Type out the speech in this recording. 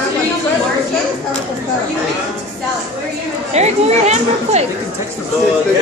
Eric, move your hand real quick.